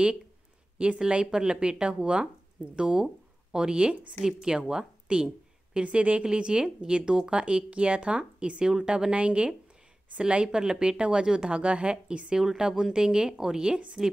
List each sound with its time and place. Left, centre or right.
0.8 s speech: right
1.1 s speech: right
5.9 s speech: right
6.2 s speech: right
12.4 s speech: centre
14.0 s a woman's voice: centre